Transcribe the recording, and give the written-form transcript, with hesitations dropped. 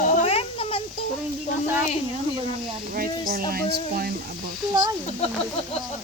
Poem naman to. Pero hindi nga sa akin. Ano ba nangyari? Write four lines poem about.